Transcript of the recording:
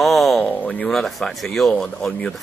Ognuno ha da fare, cioè io ho il mio da